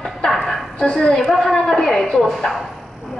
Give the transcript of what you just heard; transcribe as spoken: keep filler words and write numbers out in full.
蛋啊，就是有没有看到那边有一座岛？